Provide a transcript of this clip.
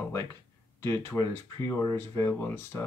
Like do it to where there's pre-orders available and stuff.